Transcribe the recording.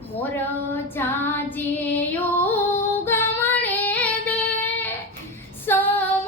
મોર જાજી ઉગમણે દે.